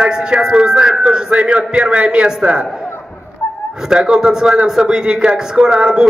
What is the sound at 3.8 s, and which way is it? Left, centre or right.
A man's voice, centre.